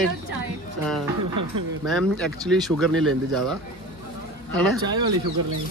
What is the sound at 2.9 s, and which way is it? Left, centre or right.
Speech, right.